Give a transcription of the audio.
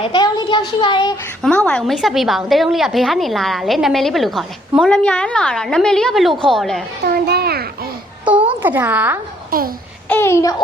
တဲတုံးလေးတယောက်ရှိပါတယ်မမဝိုင်ကိုမိတ်ဆက်ပေးပါအောင်တဲတုံးလေးကဘယ်ကနေလာတာလဲနာမည်လေးဘယ်လိုခေါ်လဲမော်လမြိုင်လာတာနာမည်လေးကဘယ်လိုခေါ်လဲ တွန်တရာအေ သွန်းတရား အေ အိမ်နဲ့။